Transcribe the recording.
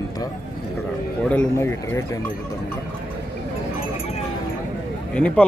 ఇక్కడ కోడలు ఉన్నాయి. ఇటు రేట్ ఏందో చూద్దాం మళ్ళీ. ఎన్ని పళ్ళు?